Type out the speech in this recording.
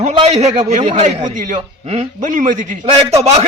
હું લાવી છે કે પોતી હું લાવી પોતી લ્યો. હમ? બની મતી. એટલે એક તો બાખડી.